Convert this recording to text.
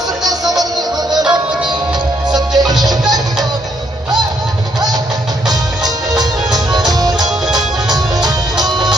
सच्चे इश्क।